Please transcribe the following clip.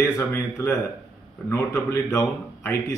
சமயத்தில் notably down ID.